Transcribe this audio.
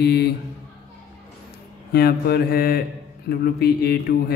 यहाँ पर है WPA2 है।